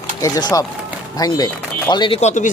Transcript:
এই যে সব ভাঙবে। অলরেডি কত পিস?